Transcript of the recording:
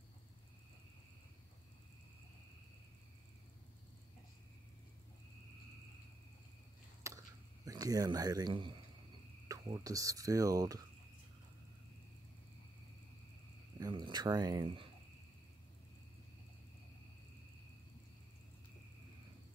Again, heading toward this field and the train.